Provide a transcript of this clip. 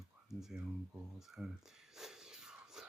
관세음보살.